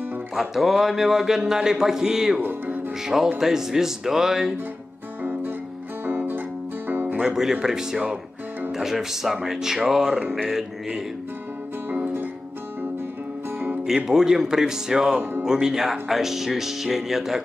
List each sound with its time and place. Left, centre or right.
0.4 s speech: centre
2.4 s music: right
3.3 s speech: centre
5.2 s music: right
7.2 s speech: centre
11.9 s music: right
13.8 s speech: centre